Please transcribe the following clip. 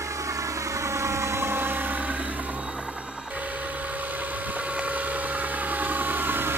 (no speech)